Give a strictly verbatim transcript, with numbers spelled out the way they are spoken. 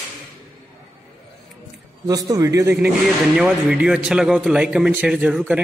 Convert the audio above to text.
दोस्तों वीडियो देखने के लिए धन्यवाद। वीडियो अच्छा लगा हो तो like comment share जरूर करें।